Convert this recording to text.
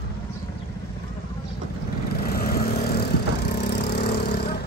(no speech)